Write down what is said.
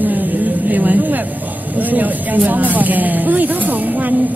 เพลงไหม ต้องแบบเดี๋ยวซ้อมมาก่อน แก เอ้ยตั้ง2 วัน